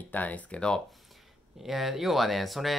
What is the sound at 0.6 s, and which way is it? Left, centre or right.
Speech, centre.